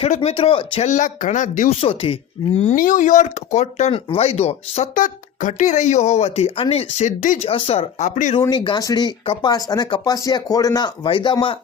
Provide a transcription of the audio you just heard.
ખેડૂત મિત્રો, છેલ્લા ઘણા દિવસોથી New York cotton વાયદો સતત ઘટી રહ્યો હોવાથી આની સીધી જ અસર આપણી રૂની ગાંસડી, કપાસ અને કપાસિયા ખોળના વાયદામાં.